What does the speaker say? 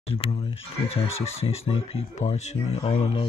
Grown-ish 3 times 16 sneak peek part 2. All in love.